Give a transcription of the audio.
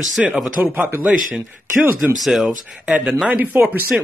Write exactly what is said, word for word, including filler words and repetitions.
Of a total population kills themselves at the ninety-four percent.